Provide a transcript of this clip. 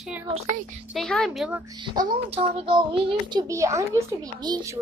Channel. Say hi, Mila. A long time ago, I used to be mean to.